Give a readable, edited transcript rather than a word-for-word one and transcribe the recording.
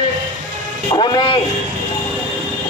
খুনি।